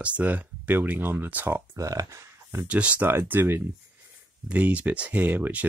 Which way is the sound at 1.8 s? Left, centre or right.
Right.